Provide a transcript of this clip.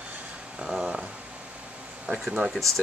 I could not get